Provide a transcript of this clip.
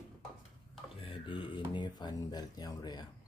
Jadi ini fan beltnya bro ya.